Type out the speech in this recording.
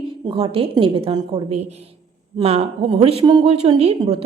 ঘটে নিবেদন করবে। মা হরিশমঙ্গল চণ্ডীর ব্রত।